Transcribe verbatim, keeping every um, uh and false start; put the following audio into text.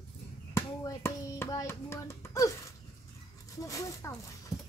មួយ ពីរ បី បួន អឺខ្ញុំបួនតោ។